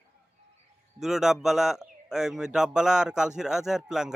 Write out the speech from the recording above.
দুটো ডাববালা, ডাববালা আর কালশিরা আছে আর প্লাঙ্ক।